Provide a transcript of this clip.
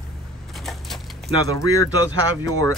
Now the rear does have your